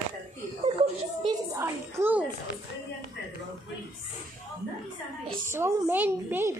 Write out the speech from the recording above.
This is our goose. There's so many babies.